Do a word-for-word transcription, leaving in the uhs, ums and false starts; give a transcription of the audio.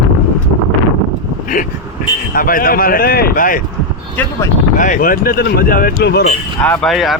હા ભાઈ, તમારે ભાઈ કેટલું ભાઈ? ભાઈ ભરને તને મજા આવે એટલું ભરો. હા ભાઈ, આ.